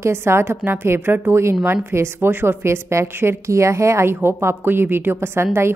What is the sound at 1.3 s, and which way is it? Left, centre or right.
Speech, right.